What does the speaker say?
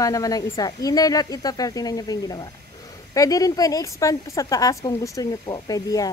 Naman ng isa. Inner lot ito, pero tingnan nyo po yung ginawa. Pwede rin po i-expand sa taas kung gusto nyo po. Pwede yan.